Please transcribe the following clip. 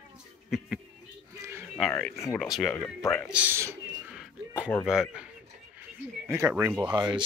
All right, what else we got? We got Bratz, Corvette. They got Rainbow Highs.